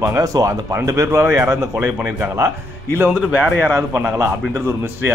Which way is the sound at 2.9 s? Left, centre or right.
Right.